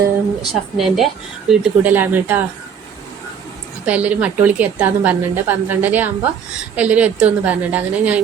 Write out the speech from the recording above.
ഷഫ്നേന്റെ വീട്ടിൽ കൂടലാണ് കേട്ടോ. അപ്പോൾ എല്ലാവരും വട്ടോളിക്ക് എത്താമെന്ന് പറഞ്ഞിട്ടുണ്ട്. 12:30 ആകുമ്പോൾ എല്ലാവരും എത്തുമെന്ന് പറഞ്ഞിട്ടുണ്ട്. അങ്ങനെ ഞാൻ.